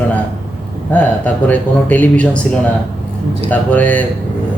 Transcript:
না, হ্যাঁ, তারপরে কোনো টেলিভিশন ছিল না, তারপরে।